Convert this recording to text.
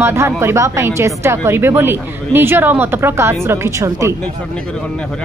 ସମାଧାନ କରିବା ପାଇଁ ଚେଷ୍ଟା କରିବେ ବୋଲି ନିଜର ମତପ୍ରକାଶ ରଖିଛନ୍ତି।